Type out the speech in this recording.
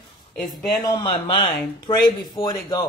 It's been on my mind. Pray before they go.